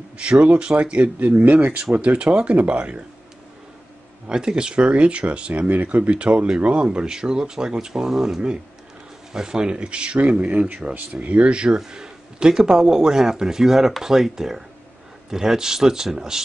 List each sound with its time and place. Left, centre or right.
0.2 s speech: right
4.3 s speech: centre
10.8 s speech: centre
11.1 s speech: right; by 16.4 s centre